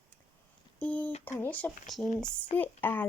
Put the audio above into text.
I to nie Shopkinsy, ale.